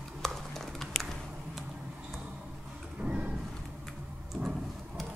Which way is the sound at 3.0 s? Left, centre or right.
Right.